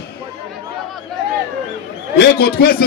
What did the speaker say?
Yego twese.